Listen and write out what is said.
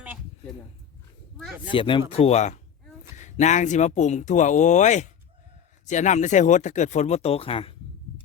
เสียบหยัง เสียบในหมากถั่ว นางสิมาปลูกหมากถั่ว โอ้ย เสียน้ำได้ใส่โฮด ถ้าเกิดฝนบ่ตกค่ะ